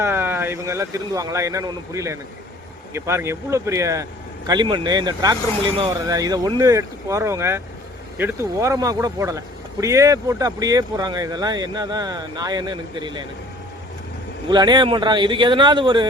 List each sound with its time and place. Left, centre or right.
0.0 s speech: centre
14.5 s speech: centre